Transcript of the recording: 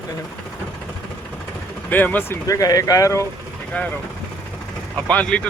બે મશીન ભેગા, એક આયરો એક આયરો. આ 5 લીટર.